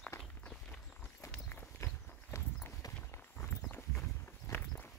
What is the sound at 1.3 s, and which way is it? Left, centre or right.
Walk, left.